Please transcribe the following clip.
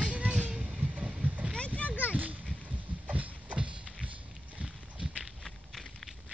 गाडी.